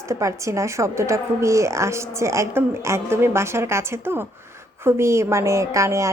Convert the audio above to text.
পারছি না, শব্দটা খুবই আসছে, একদমই বাসার কাছে তো, খুবই মানে কানে।